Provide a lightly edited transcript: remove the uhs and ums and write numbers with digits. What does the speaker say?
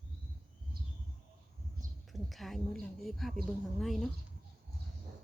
เพิ่นขายหมดแล้ว เดี๋ยวพาไปเบิ่งข้างในเนาะ